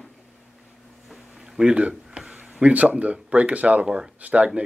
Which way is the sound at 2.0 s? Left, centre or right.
Centre.